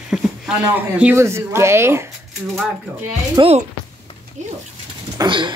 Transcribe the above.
I know him. He was gay? This is a lab coat. Gay? Who? Ew.